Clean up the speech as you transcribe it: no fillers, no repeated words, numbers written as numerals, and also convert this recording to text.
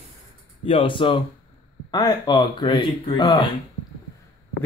Yo, so oh great. Make it great again.